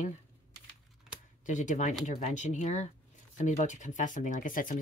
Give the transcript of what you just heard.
There's a divine intervention here. Somebody's about to confess something. Like I said, somebody's